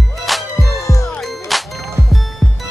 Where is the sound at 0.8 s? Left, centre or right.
Left.